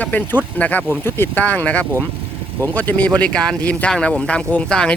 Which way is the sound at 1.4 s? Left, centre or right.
Left.